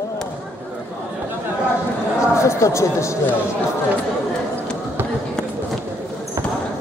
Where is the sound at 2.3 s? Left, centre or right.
Left.